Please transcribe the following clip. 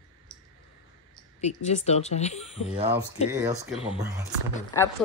Just don't try. Yeah, I'm scared. I'm scared I'm gonna burn my tongue. I put.